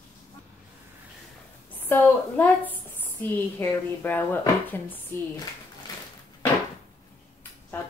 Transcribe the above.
So let's see here, Libra, what we can see about